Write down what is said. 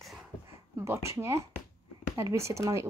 Bočne. Ináč by ste to mali.